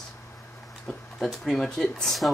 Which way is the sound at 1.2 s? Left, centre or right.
Centre.